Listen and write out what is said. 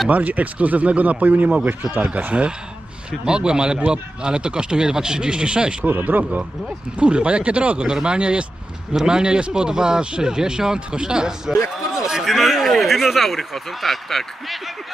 Bardziej ekskluzywnego napoju nie mogłeś przytargać, nie? Mogłem, ale to kosztuje 2,36. Kurwa, drogo. Kurwa, jakie drogo. Normalnie jest po 2,60. Koszta. I dinozaury chodzą, tak, tak.